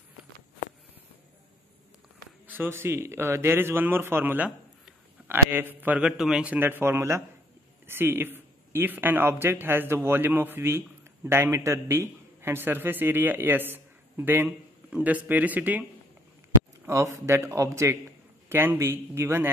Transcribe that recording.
So see, there is one more formula. I forgot to mention that formula. See, if an object has the volume of V, diameter D and surface area S, then the sphericity of that object can be given.